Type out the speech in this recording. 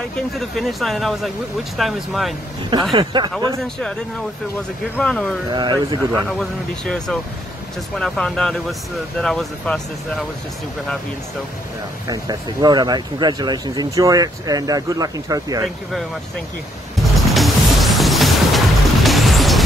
I came to the finish line and I was like, which time is mine? I wasn't sure. I didn't know if it was a good run or... Yeah, it was a good one. I wasn't really sure. So just when I found out it was that I was the fastest, I was just super happy and stoked. Yeah, fantastic. Well done, mate. Congratulations. Enjoy it and good luck in Tokyo. Thank you very much. Thank you.